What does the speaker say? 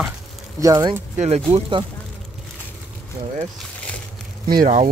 Ya ven que les gusta. Ya ves. Mira.